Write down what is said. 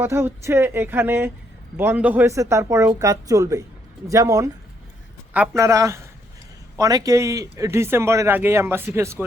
কথা হচ্ছে এখানে বন্ধ হয়েছে, তারপরেও কাজ চলবে। যেমন আপনারা অনেকেই ডিসেম্বরের আগেই এম্বাসি ফেস করে।